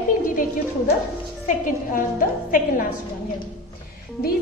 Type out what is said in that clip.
Let me take you through the second last one here. These